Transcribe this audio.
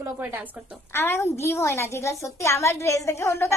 পরে ডান্স করতো। আমার এখন বিলিভ হয় না যেগুলো সত্যি আমার ড্রেস দেখে অন্য।